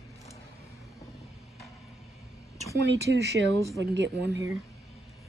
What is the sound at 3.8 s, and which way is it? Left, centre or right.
Speech, right.